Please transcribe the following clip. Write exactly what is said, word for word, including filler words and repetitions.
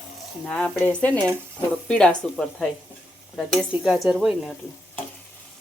અને આ આપણે છે ને થોડોક પીળાશ ઉપર થાય, આપણા દેશી ગાજર હોય ને એટલે.